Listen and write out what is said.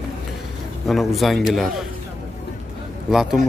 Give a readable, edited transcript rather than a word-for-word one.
Mana uzangilar. Latum.